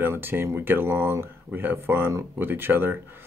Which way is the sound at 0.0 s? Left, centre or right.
Right.